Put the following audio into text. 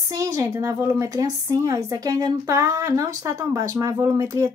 Sim, gente, na volumetria sim, ó. Isso aqui ainda não está tão baixo, mas a volumetria.